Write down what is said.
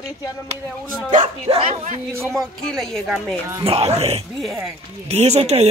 Cristiano mide 1,92 y como aquí le llega medio. No, hombre. Bien. Dicen que